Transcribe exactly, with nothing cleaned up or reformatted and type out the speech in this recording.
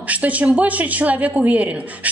что чем больше человек уверен,